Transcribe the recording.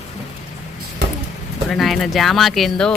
నాయన జామాకేందో.